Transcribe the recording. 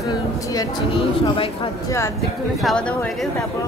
লুচি আর চিনি সবাই খাচ্ছে, অর্ধেক জনের খাওয়া দাওয়া হয়ে গেছে, তারপর।